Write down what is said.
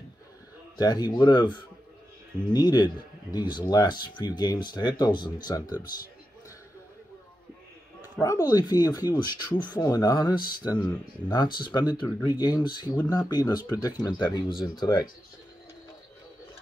That he would have needed these last few games to hit those incentives. Probably if he was truthful and honest and not suspended through 3 games, he would not be in this predicament that he was in today.